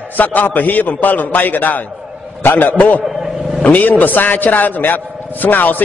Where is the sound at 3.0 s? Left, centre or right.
Centre.